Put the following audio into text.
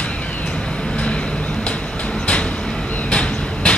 (no speech)